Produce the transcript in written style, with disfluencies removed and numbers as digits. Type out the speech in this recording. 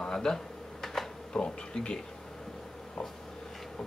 Pronto, liguei. Ó, vou